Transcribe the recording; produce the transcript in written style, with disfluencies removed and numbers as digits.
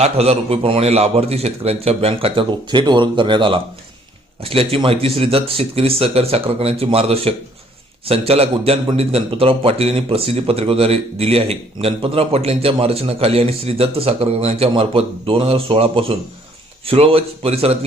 60,000 रुपयेप्रमाणे लाभार्थी शेतकऱ्यांच्या बँक खात्यात थेट वर्ग करण्यात आला असल्याची माहिती श्री दत्त शेतकरी सहकारी साखर कारखान्याचे मार्गदर्शक संचालक उद्यान पंडित गणपतराव पाटील यांनी प्रसिद्धी पत्रिकेद्वारे दिली आहे. गणपतराव पाटील यांच्या मार्गदर्शनाखाली आणि श्री दत्त साखर कारखान्याच्या मार्फत 2016पासून शिरोळ परिसरातील.